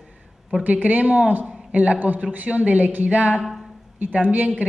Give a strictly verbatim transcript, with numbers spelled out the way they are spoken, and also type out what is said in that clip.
Porque creemos en la construcción de la equidad y también creemos.